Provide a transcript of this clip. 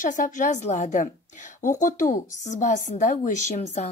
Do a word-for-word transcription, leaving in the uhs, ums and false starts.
Жасап жазылады. Оқыту сызбасында өлшем.